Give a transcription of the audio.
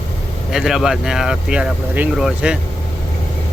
હૈદરાબાદને અત્યારે આપણે ring road છે.